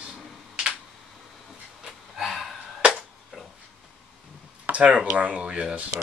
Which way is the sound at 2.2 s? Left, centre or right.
Centre.